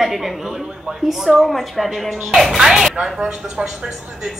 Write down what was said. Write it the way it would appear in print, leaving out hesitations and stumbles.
Better than me. He's so much better than me. 9 brush. This brush is basically the